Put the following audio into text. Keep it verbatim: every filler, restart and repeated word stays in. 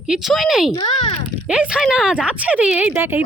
কিচ্ছুই নেই। এই সাইনাজ আছে রে, এই দেখ, এই।